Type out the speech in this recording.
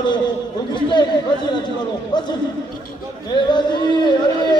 Augustin, vas-y là du ballon, vas-y. Et vas-y, allez.